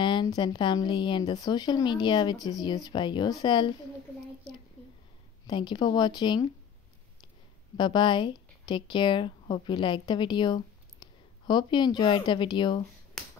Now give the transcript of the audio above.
Friends and family and the social media which is used by yourself. Thank you for watching. Bye bye. Take care. Hope you liked the video. Hope you enjoyed the video.